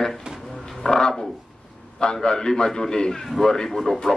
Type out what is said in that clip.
Rabu tanggal 5 Juni 2024.